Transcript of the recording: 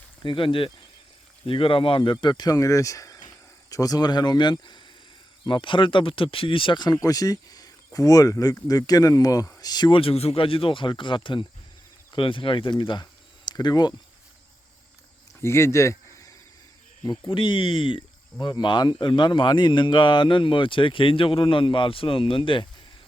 그러니까 이제 이걸 아마 몇백 평 이래 조성을 해 놓으면 아마 8월 달부터 피기 시작한 꽃이 9월, 늦게는 뭐 10월 중순까지도 갈 것 같은 그런 생각이 듭니다. 그리고 이게 이제 뭐 꿀이 뭐 얼마나 많이 있는가는 뭐 제 개인적으로는 뭐 알 수는 없는데,